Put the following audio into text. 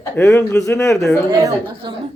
Evin kızı nerede? Evin kızı. Kızım.